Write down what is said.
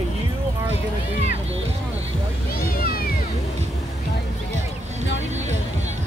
You are gonna be number one, right? Not even together. Not even together.